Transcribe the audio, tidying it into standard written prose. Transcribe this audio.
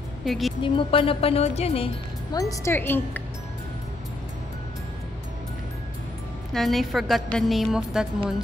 Hindi mo pa napanood yun eh. Monster Inc. Nanay forgot the name of that monster.